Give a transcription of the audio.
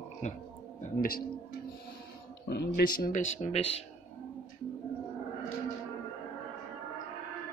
Nah, habis. Habis, habis, habis.